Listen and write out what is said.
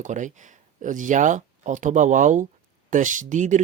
করাই, ইয়া অথবা ওয়াও তাসদীদের।